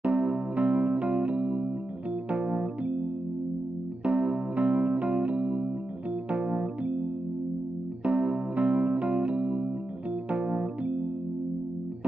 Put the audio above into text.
(no speech)